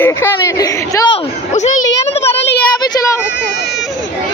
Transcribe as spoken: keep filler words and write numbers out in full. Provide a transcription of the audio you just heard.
चलो उसने लिया ना, दोबारा लिया अभी, चलो।